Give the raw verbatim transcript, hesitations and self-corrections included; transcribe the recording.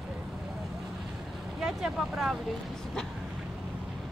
Я тебя поправлю, иди сюда.